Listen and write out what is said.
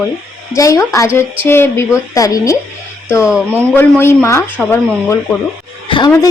যাই হোক, আজ হচ্ছে বিপত্তারিণী, তো মঙ্গলময়ী মা সবার মঙ্গল করুক। আমাদের।